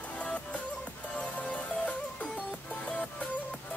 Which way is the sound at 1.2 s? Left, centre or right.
Centre.